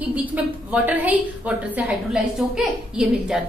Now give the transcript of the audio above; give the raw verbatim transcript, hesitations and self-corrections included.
बीच में वाटर है ही, वाटर से हाइड्रोलाइज होके ये मिल जाता।